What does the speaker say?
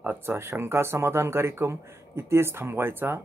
आजचा शंका समाधान कार्यक्रम इथेच थांबवायचा.